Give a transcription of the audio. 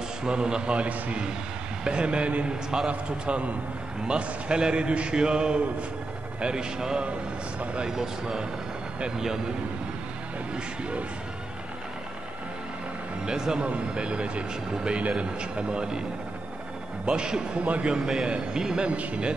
Bosna'nın ahalisi, BM'nin taraf tutan maskeleri düşüyor. Perişan Saraybosna hem yanıyor hem üşüyor. Ne zaman belirecek bu beylerin kemali? Başı kuma gömmeye bilmem ki ne.